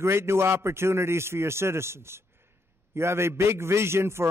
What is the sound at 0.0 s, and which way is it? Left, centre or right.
A man's voice, right.